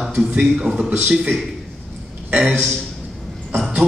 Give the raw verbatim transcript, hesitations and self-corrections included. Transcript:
To think of the Pacific as a